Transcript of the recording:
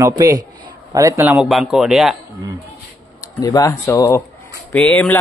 Canopy. Palit na lang magbangko diya. Di ba? So PM lang.